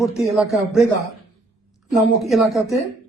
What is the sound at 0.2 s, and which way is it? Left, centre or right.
Speech, centre.